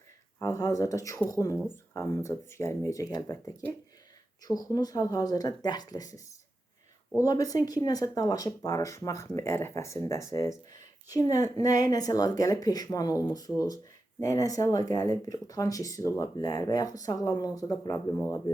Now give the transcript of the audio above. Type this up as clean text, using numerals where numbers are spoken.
Hal-hazırda çoxunuz, hamınıza düz gəlməyəcək əlbəttə ki, çoxunuz hal-hazırda dərdlisiniz. Ola bilsin kimləsə dalaşıb barışmaq ərəfəsindəsiniz. Kimlə nəyə nəsə əlaqəli peşman olmusunuz, nəyə nəsə əlaqəli bir utanc hissi ola bilər və yaxud sağlamlığınızda da problem ola bilər.